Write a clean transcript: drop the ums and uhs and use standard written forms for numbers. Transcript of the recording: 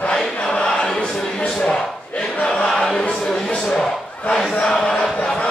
Fa inna ma'al usri yusra, inna ma'al usri yusra, fa iza faragta.